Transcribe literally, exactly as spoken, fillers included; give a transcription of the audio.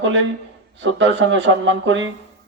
সকলেই শ্রদ্ধার সঙ্গে সম্মান করি।